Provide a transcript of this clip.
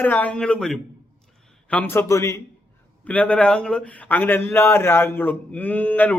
രാഗങ്ങളും വരും. ഹംസധ്വനി, പിന്നെ അത് രാഗങ്ങൾ, അങ്ങനെ എല്ലാ രാഗങ്ങളും ഇങ്ങനെ.